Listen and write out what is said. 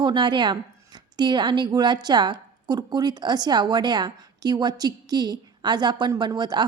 होणाऱ्या तीळ आणि गुळाच्या कुरकुरीत अशा वड्या किंवा चिक्की आज आपण बनवत आहोत.